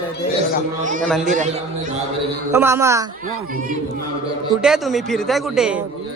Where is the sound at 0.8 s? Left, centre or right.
Right.